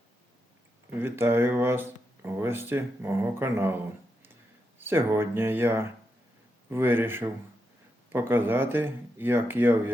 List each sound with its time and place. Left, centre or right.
0.9 s speech: centre
4.8 s speech: centre